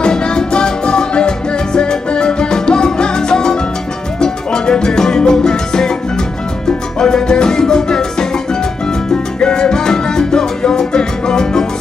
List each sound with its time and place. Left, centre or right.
0.0 s music: left
7.0 s music: centre